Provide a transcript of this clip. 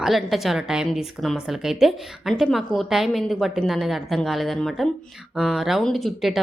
అంటే చాలా టైం తీసుకున్నాం అసలుకైతే. అంటే మాకు టైం ఎందుకు పట్టింది అనేది అర్థం కాలేదనమాట. రౌండ్.